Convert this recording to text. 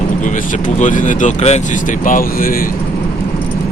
Mógłbym jeszcze pół godziny dokręcić tej pauzy.